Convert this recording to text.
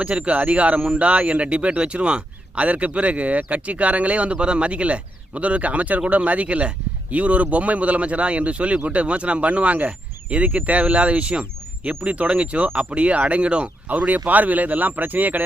அமைச்சருக்கு அதிகாரம் உண்டா என்ற டிபேட் வச்சிருவான். அதற்கு பிறகு கட்சிக்காரங்களே வந்து பார்த்தா மதிக்கலை, முதல்வருக்கு அமைச்சர் கூட மதிக்கலை, இவர் ஒரு பொம்மை முதலமைச்சரா என்று சொல்லி போட்டு விமர்சனம் பண்ணுவாங்க. எதுக்கு தேவையில்லாத விஷயம்? எப்படி தொடங்கிச்சோ அப்படியே அடங்கிடும். அவருடைய பார்வையில் இதெல்லாம் பிரச்சனையே கிடையாது.